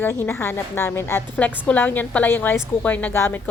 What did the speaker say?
Hinahanap namin. At flex ko lang yan pala yung rice cooker na gamit ko.